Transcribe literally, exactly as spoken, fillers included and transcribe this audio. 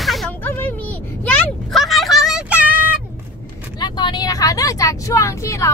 ขนมก็ไม่มี งั้นขอขายของเลยกัน และตอนนี้นะคะ เนื่องจากช่วงที่เรา